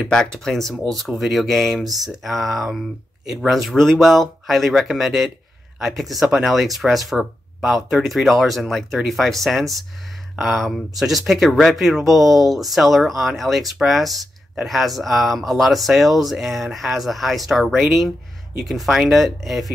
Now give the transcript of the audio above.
Get back to playing some old school video games. It runs really well. Highly recommend it. I picked this up on AliExpress for about $33.35. So just pick a reputable seller on AliExpress that has a lot of sales and has a high star rating. You can find it if you